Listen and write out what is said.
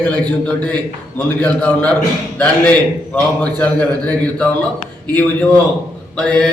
లక్ష్యంతో ముందుకెళ్తా ఉన్నారు. దాన్ని వామపక్షాలుగా వ్యతిరేకిస్తూ ఉన్నాం. ఈ ఉద్యమం మరి.